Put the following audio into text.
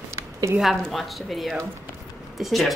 If you haven't watched a video, this is